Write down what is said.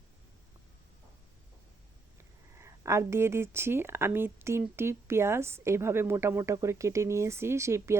আর দিয়ে দিচ্ছি আমি 3টি পেঁয়াজ এভাবে মোটা মোটা করে কেটে নিয়েছি, সেই পেঁয়াজ।